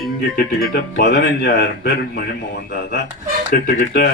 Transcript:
இங்கே கிட்டத்தட்ட 15,000 பேர் மினிமம் வந்தால் தான் கிட்டத்தட்ட.